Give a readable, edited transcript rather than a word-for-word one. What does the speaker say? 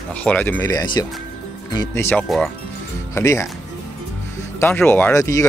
后来就没联系了。那小伙很厉害。当时我玩的第一个。